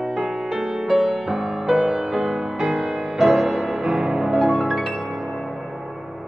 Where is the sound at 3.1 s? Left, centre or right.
Centre.